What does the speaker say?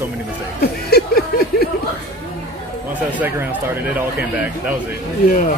So many mistakes. Once that second round started, it all came back. That was it. Yeah.